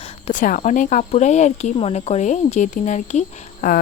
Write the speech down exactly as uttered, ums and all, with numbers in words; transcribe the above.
তো আচ্ছা, অনেক আপুরাই আর কি মনে করে যেদিন আর কি।